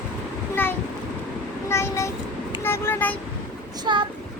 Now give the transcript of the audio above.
নাই নাই নাই না, এগুলো নাই সব।